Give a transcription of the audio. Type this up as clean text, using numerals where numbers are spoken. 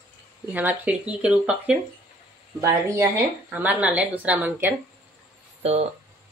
ये हमार खिड़की के रूप फिर बाहरी है, हमार ना ले दूसरा मन के। तो।